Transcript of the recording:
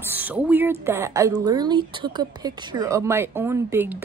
So weird that I literally took a picture of my own big